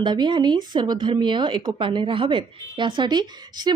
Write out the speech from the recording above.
बांधावी आणि सर्वधर्मीय एकोप्याने राहावेत यासाठी श्री.